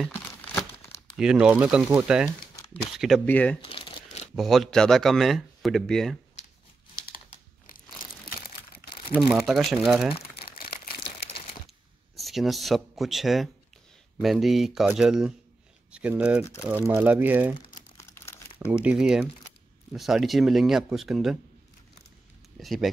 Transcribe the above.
ये जो नॉर्मल कंकु होता है उसकी डब्बी है, बहुत ज़्यादा कम है, कोई डब्बी है। मतलब माता का श्रृंगार है, इसके अंदर सब कुछ है, मेहंदी, काजल, इसके अंदर माला भी है, अंगूठी भी है, सारी चीज़ मिलेंगी आपको इसके अंदर। ऐसी पैक।